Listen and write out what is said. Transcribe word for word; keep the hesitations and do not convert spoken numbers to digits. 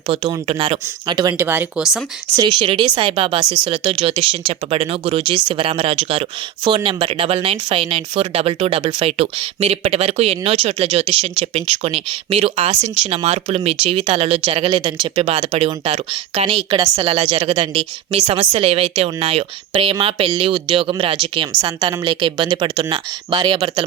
పోతూ ఉంటున్నారు. అటువంటి వారి కోసం శ్రీ షిరిడి సాయిబాబా ఆశీస్సులతో జ్యోతిష్యం చెప్పబడును. గురూజీ శివరామరాజు గారు. Phone number double nine five nine four double two double five two. మీరు ఇప్పటి వరకు ఎన్నో చోట్ల జ్యోతిష్యం చెప్పించుకొని మీరు ఆశించిన మార్పులు మీ జీవితాలలో జరగలేదని చెప్పి బాధపడి ఉంటారు. కానీ ఇక్కడ అస్సలు అలా జరగదండి. మీ సమస్యలు ఏవైతే ఉన్నాయో, ప్రేమ, పెళ్లి, ఉద్యోగం, రాజకీయం, సంతానం లేక ఇబ్బంది పడుతున్న భార్యాభర్తల.